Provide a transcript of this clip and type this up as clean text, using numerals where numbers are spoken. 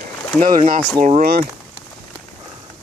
Another nice little run.